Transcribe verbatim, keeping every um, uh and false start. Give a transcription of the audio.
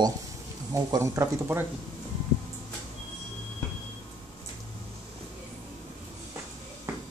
Vamos a buscar un trapito por aquí.